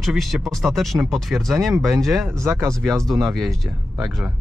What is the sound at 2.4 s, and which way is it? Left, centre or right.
Speech, right.